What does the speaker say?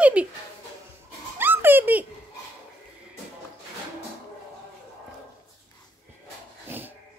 Baby. No, baby.